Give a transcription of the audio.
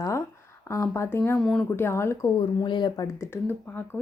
பார்த்தீங்கன்னா 3 குட்டி ஆளுக்கு ஒவ்வொரு மூலையில் படுத்துட்டு இருந்து பார்க்கவே.